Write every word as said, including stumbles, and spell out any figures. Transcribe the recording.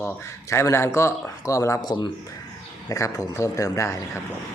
ใช้มานานก็ก็มารับคม นะครับผมเพิ่มเติมได้นะครับผม